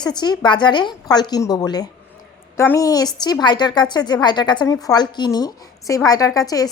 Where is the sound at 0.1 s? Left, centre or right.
Centre.